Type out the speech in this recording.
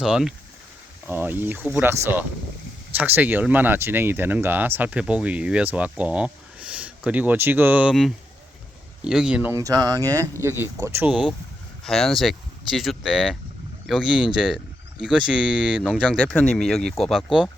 이 후부락서 착색이 얼마나 진행이 되는가 살펴보기 위해서 왔고, 그리고 지금 여기 농장에 여기 고추 하얀색 지주대 여기 이제 이것이 농장 대표님이 여기 꼽았고,